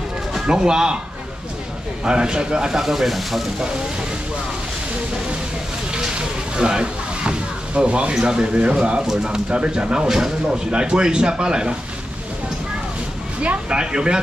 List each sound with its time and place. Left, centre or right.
0.5 s speech: right
2.0 s speech: right
2.8 s speech: centre
6.1 s speech: right
9.0 s speech: centre
10.0 s speech: centre
13.7 s speech: right